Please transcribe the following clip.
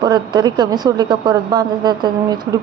परत रिकामी सोडली का परत बांधायचं. तर मी थोडी.